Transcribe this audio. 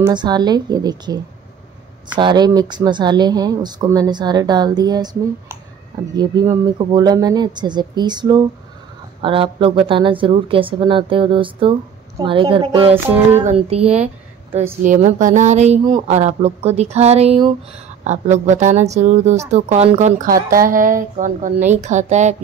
मसाले, ये देखिए सारे मिक्स मसाले हैं, उसको मैंने सारे डाल दिया इसमें। अब ये भी मम्मी को बोला मैंने अच्छे से पीस लो। और आप लोग बताना ज़रूर कैसे बनाते हो दोस्तों। हमारे घर पे ऐसे ही बनती है, तो इसलिए मैं बना रही हूँ और आप लोग को दिखा रही हूँ। आप लोग बताना ज़रूर दोस्तों, कौन कौन खाता है, कौन कौन नहीं खाता है।